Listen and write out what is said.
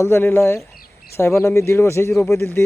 झालेला आहे. साहेबांना मी 1.5 वर्षाची रोपं दिली.